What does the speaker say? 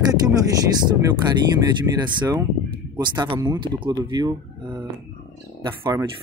Fica aqui o meu registro, meu carinho, minha admiração. Gostava muito do Clodovil, da forma de